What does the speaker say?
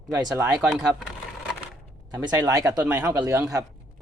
ย่อยสลายก่อนครับ ถ้าไม่ใส่หลายกับต้นไม้เฮากับเหลืองครับ